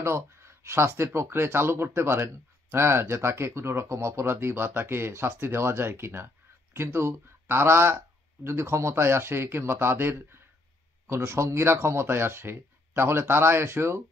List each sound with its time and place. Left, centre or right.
0.0 s speech: right